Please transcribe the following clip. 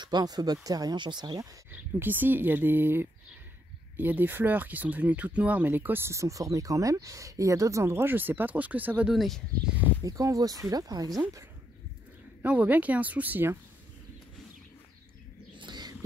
Je sais pas, un feu bactérien, j'en sais rien. Donc ici, il y a des fleurs qui sont devenues toutes noires, mais les cosses se sont formées quand même. Et il y a d'autres endroits, je sais pas trop ce que ça va donner. Et quand on voit celui-là, par exemple, là, on voit bien qu'il y a un souci, hein.